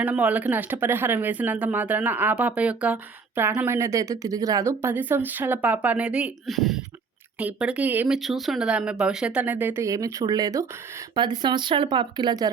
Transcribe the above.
వాళ్ళకి నష్టపరిహారం వేసినంత మాత్రాన ఆ పాప యొక్క ప్రాణం అనేది అయితే తిరిగి రాదు. 10 సంవత్సరాల పాప అనేది ఇప్పటికీ ఏమీ చూసి ఉండదు. ఆమె భవిష్యత్తు అనేది అయితే ఏమీ చూడలేదు. 10 సంవత్సరాల పాపకి ఇలా.